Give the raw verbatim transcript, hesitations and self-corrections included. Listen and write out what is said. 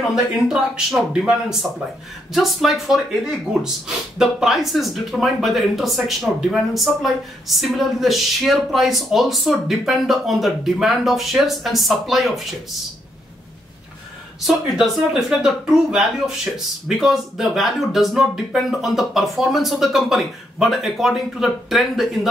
On the interaction of demand and supply. Just like for any goods, the price is determined by the intersection of demand and supply. Similarly, the share price also depend on the demand of shares and supply of shares. So it does not reflect the true value of shares because the value does not depend on the performance of the company, but according to the trend in the